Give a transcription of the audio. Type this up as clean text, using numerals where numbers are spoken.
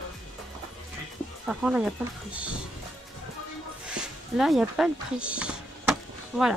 Par contre, là, il n'y a pas le prix. Là, il n'y a pas le prix. Voilà.